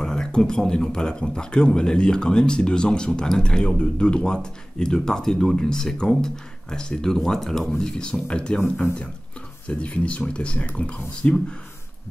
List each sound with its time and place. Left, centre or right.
0.0 s speech: centre
9.7 s speech: centre